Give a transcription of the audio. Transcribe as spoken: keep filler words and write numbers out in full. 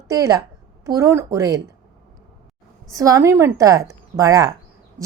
पुरून उरेल. स्वामी म्हणतात, बाळा.